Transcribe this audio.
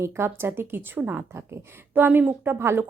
Makeup যাতে কিছু না থাকে। তো আমি মুখটা ভালো।